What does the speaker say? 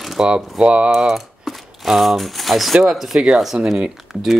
Blah, blah. I still have to figure out something to do.